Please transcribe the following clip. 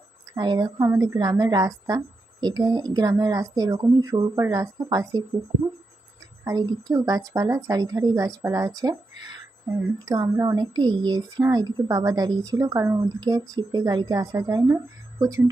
আর এ দেখো আমাদের গ্রামের রাস্তা, এটা গ্রামের রাস্তা এরকমই সরু করে রাস্তা, পাশে পুকুর, আর এদিকেও গাছপালা, চারিধারেই গাছপালা আছে। তো আমরা অনেকটা এগিয়ে এসেছিলাম। এদিকে বাবা দাঁড়িয়েছিল, কারণ ওদিকে চেপে গাড়িতে আসা যায় না, প্রচণ্ড।